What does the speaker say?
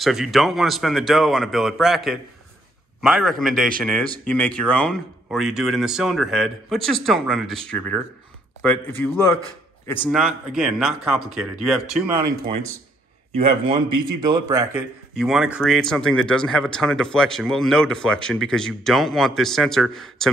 So if you don't want to spend the dough on a billet bracket, my recommendation is you make your own or you do it in the cylinder head, but just don't run a distributor. But if you look, it's not, again, not complicated. You have two mounting points. You have one beefy billet bracket. You want to create something that doesn't have a ton of deflection. Well, no deflection, because you don't want this sensor to